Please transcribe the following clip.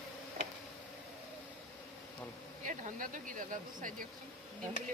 ইয়াৰ ধান্দাটো কি দাদা? চাই দিয়কচোন, দিম বুলি।